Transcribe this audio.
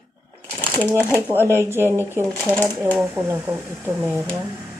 Yan nga, hypoallergenic yung Charab. Ewan ko lang kung ito meron.